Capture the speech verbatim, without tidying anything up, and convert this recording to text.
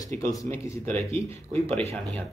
Testicles में किसी तरह की कोई परेशानी आती।